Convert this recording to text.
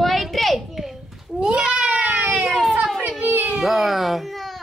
2, 3. Yeah! S-a primit! Da.